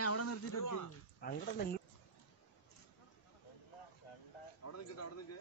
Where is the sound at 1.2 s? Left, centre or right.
Centre.